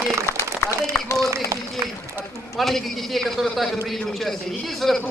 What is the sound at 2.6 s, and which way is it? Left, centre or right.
A man's voice, centre.